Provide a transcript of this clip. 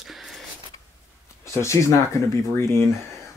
So she's not going to be breeding.